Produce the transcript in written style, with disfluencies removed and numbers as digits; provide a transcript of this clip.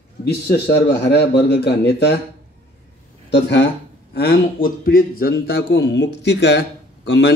विश्व सर्वहारा वर्गका नेता तथा आम उत्पीडित जनताको मुक्तिका।